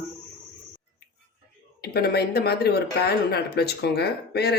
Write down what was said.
இப்போ நம்ம இந்த மாதிரி ஒரு பேன் ஒன்று அடுப்பில் வச்சுக்கோங்க. வேறு.